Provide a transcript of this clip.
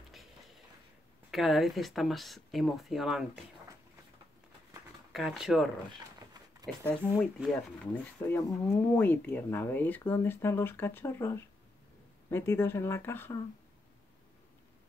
Cada vez está más emocionante. Cachorros. Esta es muy tierna, una historia muy tierna. ¿Veis dónde están los cachorros? Metidos en la caja.